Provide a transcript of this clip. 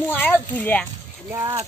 હું આવ્યો છું લ્યા.